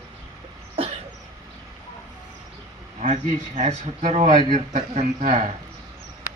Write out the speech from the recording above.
ಮಾಜಿ ಶಾಸಕರೂ ಆಗಿರ್ತಕ್ಕಂಥ.